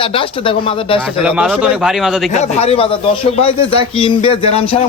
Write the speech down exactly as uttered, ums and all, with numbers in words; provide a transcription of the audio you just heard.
ডাস্টটা দেখো, মাজার ডাস্টটা। আসলে মাজা তো অনেক ভারী মাজা দেখতে পাচ্ছি। হ্যাঁ, ভারী বাজার। দর্শক ভাই যে যা কিনবে জেরাম সারাম।